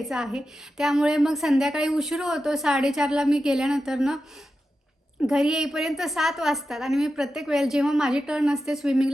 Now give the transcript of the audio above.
आहे. त्यामुळे मग संध्याकाळी उशीर होतो. 4:30ला मी गेल्यानंतर ना घरी येईपर्यंत 7 वाजतात आणि मी प्रत्येक वेळेला जेव्हा माझी टर्न असते स्विमिंगला.